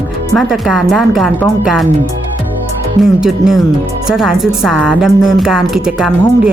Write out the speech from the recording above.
มาตรการด้านการป้องกัน 1.1 สถานศึกษาดำเนินการกิจกรรมห้องเรียน